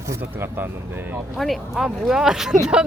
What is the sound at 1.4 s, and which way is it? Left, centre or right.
Speech, centre.